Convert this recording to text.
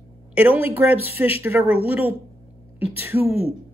It only grabs fish that are a little too